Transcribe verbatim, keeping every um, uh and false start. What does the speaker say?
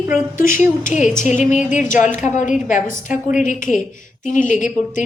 প্রত্যুষে উঠে ছেলে মেয়েদের জলখাবারের ব্যবস্থা করে রেখে তিনি লেগে পড়তেন।